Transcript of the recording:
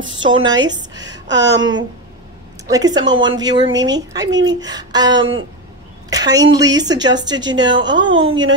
So nice. Like I said, my one viewer, Mimi, hi Mimi, kindly suggested, you know, oh, you know,